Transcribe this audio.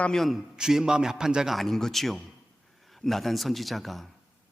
주의 마음에 합한 자가 아닌 거지요. 나단 선지자가.